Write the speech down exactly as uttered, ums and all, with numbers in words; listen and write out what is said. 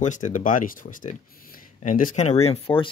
Twisted, the body's twisted. And this kind of reinforces.